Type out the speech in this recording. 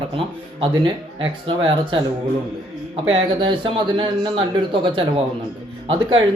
ഇറക്കണം, അതിന് എക്സ്ട്രാ വേറെ ചിലവുകളുണ്ട്. അപ്പോൾ ഏകദേശം അതിന് തന്നെ നല്ലൊരു തുക ചിലവാകുന്നുണ്ട്. അത് കഴിഞ്ഞ്.